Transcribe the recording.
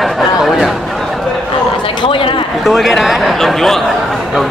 ខូច ស្អីខូចណា ទួយគេដែរ លោកយក់។ លោក។